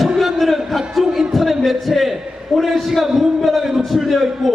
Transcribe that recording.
청년들은 각종 인터넷 매체에 오랜 시간 무분별하게 노출되어 있고.